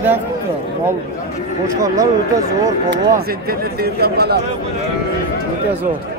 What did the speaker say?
Mol qo'chqorlar o'ta zo'r, polvon. Internetda yurgan bola. O'ta zo'r.